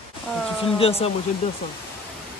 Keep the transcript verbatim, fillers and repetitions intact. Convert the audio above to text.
Tu filmes bien ça, moi j'aime bien ça.